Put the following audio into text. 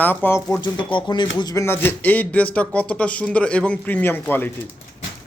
না পাওয়া পর্যন্ত কখনোই বুঝবেন না যে এই ড্রেসটা কতটা সুন্দর এবং প্রিমিয়াম কোয়ালিটি।